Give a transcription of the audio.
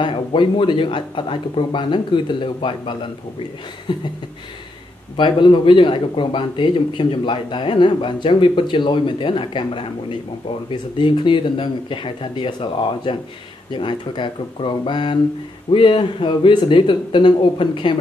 អ្វីមួយដែលយើងអាចអត់អាចគ្រប់គ្រងបានហ្នឹងគឺទៅលើ white balance របស់វា។ White balance របស់វាយើងអាចគ្រប់គ្រងបានទេខ្ញុំចម្លែកដែរណាបាទអញ្ចឹងវាពិតជាលយមែនទែនអាកាមេរ៉ាមួយនេះបងប្អូនវាស្តៀងគ្នាទៅនឹងគេហៅថា DSLR អញ្ចឹងយើងអាចធ្វើការគ្រប់គ្រងបានវាស្តៀងទៅនឹង open camera។